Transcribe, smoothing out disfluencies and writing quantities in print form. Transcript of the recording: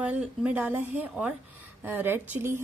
Oil में डाला है और रेड चिली।